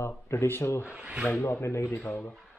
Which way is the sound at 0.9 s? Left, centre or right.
Centre.